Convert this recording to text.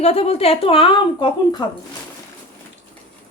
কথা বলতে এত আম কখন খাবো?